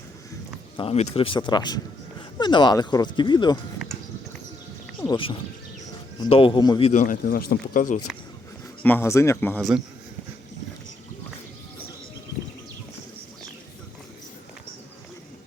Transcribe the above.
Там відкрився траш. Ми давали коротке відео. Ну, що в довгому відео навіть не знаю, що там показувати. Магазин як магазин.